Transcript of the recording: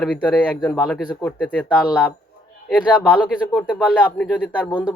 ভিতরে একজন ভালো কিছু করতেছে তার লাভ। এটা ভালো কিছু করতে পারলে আপনি যদি তার বন্ধু।